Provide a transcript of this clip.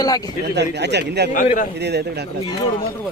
ಹಾಕಿ. ಹಿಂದೆ ಹಾಕು. ಇದೆ, ಇದೆ, ಇದೆ, ಹಾಕು.